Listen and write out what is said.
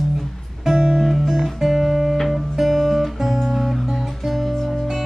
(no speech)